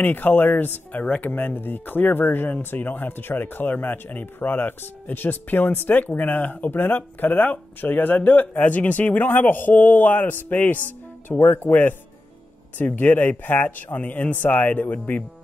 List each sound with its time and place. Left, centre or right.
0.0 s speech: left
0.9 s speech: left
1.3 s speech: left
12.7 s speech: left